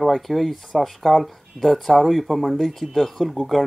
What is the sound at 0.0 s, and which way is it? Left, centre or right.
Speech, centre.